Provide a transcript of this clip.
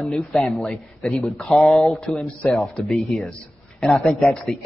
New family that he would call to himself to be his. And I think that's the